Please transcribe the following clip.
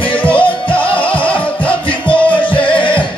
Sirota da ti može.